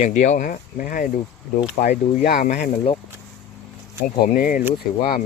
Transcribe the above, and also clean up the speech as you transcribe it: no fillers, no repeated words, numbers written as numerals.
อย่างเดียวฮะ ไม่ให้ดูไฟดูหญ้าไม่ให้มันรก ของผมนี่รู้สึกว่า